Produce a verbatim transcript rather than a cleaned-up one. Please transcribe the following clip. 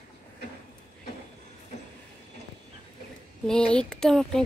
मैं एकदम अपने।